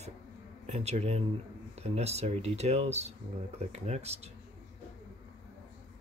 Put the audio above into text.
Entered in the necessary details. I'm going to click next.